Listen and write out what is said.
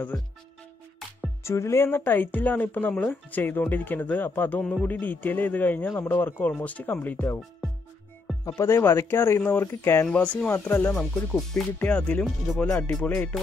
ചുരുളി എന്ന ടൈറ്റിലാണ് ഇപ്പോൾ നമ്മൾ ചെയ്തുകൊണ്ടിരിക്കുന്നത്. അപ്പോൾ അതൊന്നുകൂടി ഡീറ്റെയിൽ ചെയ്ത് കഴിഞ്ഞാൽ നമ്മുടെ work almost complete ആവും. അപ്പോൾ അതേ വരയ്ക്കാൻ അറിയുന്നവർക്ക് ക്യാൻവാസിൽ മാത്രമല്ല, നമുക്കൊരു കുപ്പി കിട്ടിയാൽ അതിലും ഇതുപോലെ അടിപൊളിയായിട്ട്.